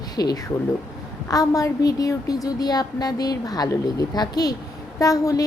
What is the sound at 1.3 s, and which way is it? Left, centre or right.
A woman's voice, left.